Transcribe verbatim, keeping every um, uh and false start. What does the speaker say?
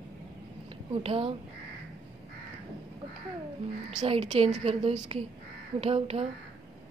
उठाओ, side change कर दो इसकी। उठाओ उठाओ।